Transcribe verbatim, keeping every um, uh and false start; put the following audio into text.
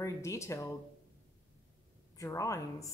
Very detailed drawings.